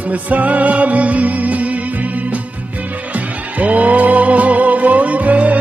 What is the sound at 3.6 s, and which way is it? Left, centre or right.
Music, right.